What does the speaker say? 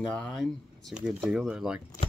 That's a good deal. They're like